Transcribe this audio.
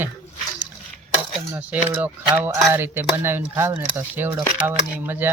કોકમનો સેવડો ખાવો, આ રીતે બનાવીને ખાવ ને તો સેવડો ખાવાની મજા.